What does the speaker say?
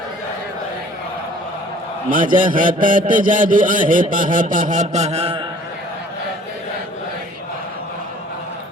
माझ्या हातात जादू आहे, पहा पहा पहा.